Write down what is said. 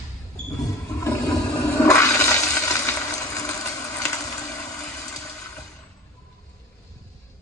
(no speech)